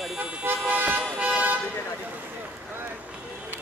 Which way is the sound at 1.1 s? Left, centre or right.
Right.